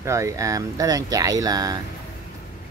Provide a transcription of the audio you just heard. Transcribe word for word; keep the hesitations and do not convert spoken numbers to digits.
Rồi à, nó đang chạy là.